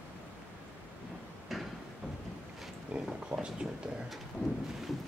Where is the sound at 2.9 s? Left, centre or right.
Right.